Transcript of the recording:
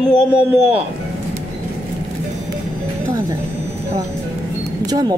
摸摸摸，都係係嘛？你就係無。